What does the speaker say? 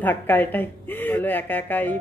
ধাক্কা এটাই হলো, একা একা এই।